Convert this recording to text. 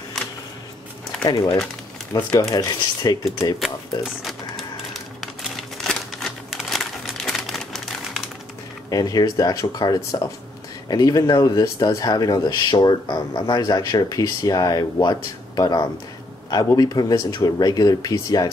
Anyway, let's go ahead and just take the tape off this. And here's the actual card itself. And even though this does have, you know, the short, I'm not exactly sure PCI what, but I will be putting this into a regular PCI.